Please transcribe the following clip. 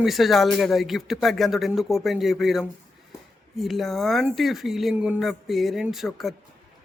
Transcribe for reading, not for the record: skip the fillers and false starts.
ఇస్తే చాలు కదా, ఈ గిఫ్ట్ ప్యాక్ దాంతో ఎందుకు ఓపెన్ చేయించడం? ఇలాంటి ఫీలింగ్ ఉన్న పేరెంట్స్ యొక్క.